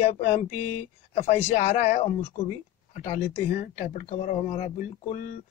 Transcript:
MPFI से आ रहा है, हम उसको भी हटा लेते हैं। टैपेट कवर हमारा बिल्कुल।